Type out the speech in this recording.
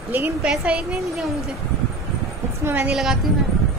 लेकिन पैसा एक नहीं दीजिएगा मुझे, उसमें मेहंदी लगाती हूँ मैं।